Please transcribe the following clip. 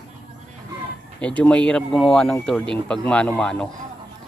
Medyo mahirap gumawa ng tulding pag mano-mano.